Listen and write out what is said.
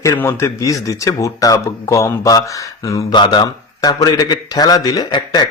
এর মধ্যে বীজ দিচ্ছে, ভুট্টা, গম বা বাদাম। তারপরে এটাকে ঠেলা দিলে একটা।